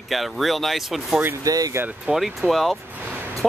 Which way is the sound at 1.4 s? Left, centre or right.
Right.